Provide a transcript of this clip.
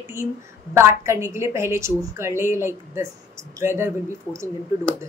Team bat करने के लिए पहले चूज कर ले, like this weather will be forcing them to do this.